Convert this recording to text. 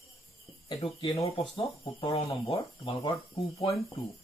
এইটো কেই নম্বৰ প্ৰশ্ন? 17 নম্বৰ, তোমালোকৰ 2.2।